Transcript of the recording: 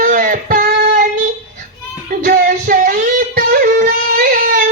पानी, जो शहीद हुए।